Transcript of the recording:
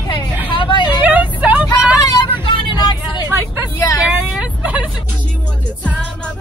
Okay, have I ever gone in accident? Like the scariest. She want the time.